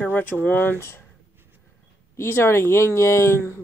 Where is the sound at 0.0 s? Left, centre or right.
Left.